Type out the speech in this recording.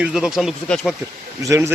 %99'u kaçmaktır. Üzerimize